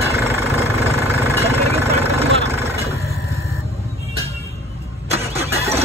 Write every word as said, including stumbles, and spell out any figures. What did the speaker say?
बंद करके स्टार्ट कर दोबारा।